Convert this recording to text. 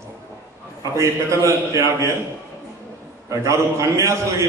අපගේ ප්‍රථම ත්‍යාගය ගරු කන්‍යාසුරගේ.